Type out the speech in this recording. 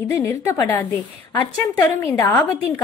இது நிறுத்தப்படாது. அச்சம் தரும் இந்த ஆபத்தின்